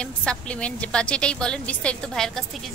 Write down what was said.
Supplement বা যেটাই বলেন, বিস্তারিত ভাইয়ের কাছ থেকে।